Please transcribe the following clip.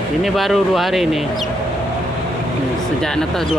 Ini baru 2 hari ini. Sejak netas 2